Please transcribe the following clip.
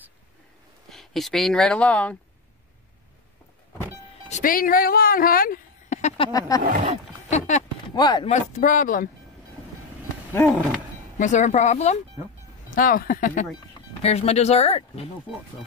He's speeding right along. Speeding right along, hon. What? What's the problem? Was there a problem? Nope. Oh. Here's my dessert. There's no fork, so.